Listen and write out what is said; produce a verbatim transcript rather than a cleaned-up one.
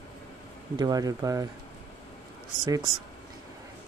divided by six.